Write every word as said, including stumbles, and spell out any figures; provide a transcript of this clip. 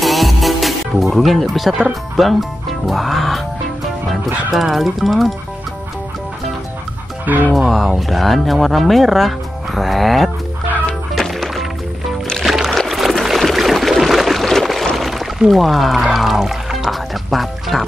Burung yang nggak bisa terbang. Wah, mantul sekali teman. Wow, dan yang warna merah, red. Wow, ada kapal.